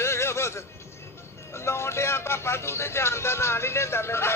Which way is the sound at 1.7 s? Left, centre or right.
Left.